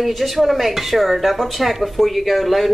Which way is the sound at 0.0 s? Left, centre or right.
Centre.